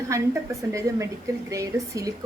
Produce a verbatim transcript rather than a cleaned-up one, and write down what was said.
Hundred percentage medical grade silicone.